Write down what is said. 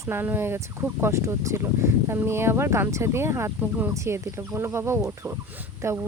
স্নান হয়ে গেছে, খুব কষ্ট হচ্ছিলো। তা মেয়ে আবার গামছা দিয়ে হাত মুখ মুছিয়ে দিল, বললো বাবা ওঠো। তা।